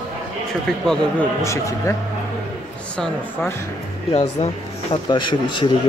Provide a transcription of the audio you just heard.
Köpek balığı böyle bu şekilde. Sunroof var. Birazdan hatta şöyle içeri.